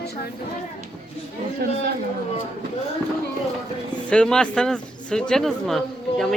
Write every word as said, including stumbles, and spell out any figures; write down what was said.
Sığmazsanız sığacaksınız mı? Ama.